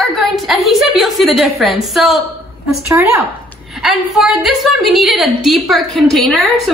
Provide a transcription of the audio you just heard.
Are going to, and he said you'll see the difference. So let's try it out. And for this one, we needed a deeper container, so